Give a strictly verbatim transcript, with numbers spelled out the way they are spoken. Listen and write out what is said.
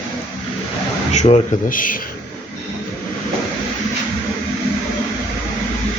Şu arkadaş.